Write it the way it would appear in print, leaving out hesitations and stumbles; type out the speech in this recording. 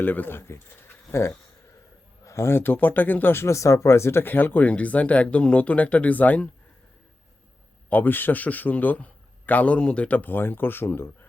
Available থাকে। হ্যাঁ হ্যাঁ, দোপাট্টা কিন্তু আসলে সারপ্রাইজ, এটা খেয়াল করিনি। ডিজাইনটা একদম নতুন একটা ডিজাইন, অবিশ্বাস্য সুন্দর, কালোর মধ্যে এটা ভয়ঙ্কর সুন্দর।